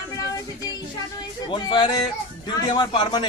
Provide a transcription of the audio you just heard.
বনফায়ারে duty আমার permanent.